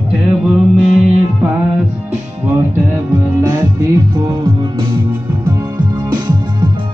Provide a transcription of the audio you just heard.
Whatever may pass, whatever lies before me.